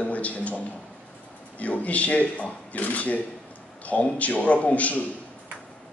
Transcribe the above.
登辉前总统，有一些同九二共识。